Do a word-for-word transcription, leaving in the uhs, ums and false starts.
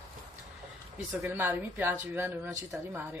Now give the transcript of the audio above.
Visto che il mare mi piace, vivendo in una città di mare.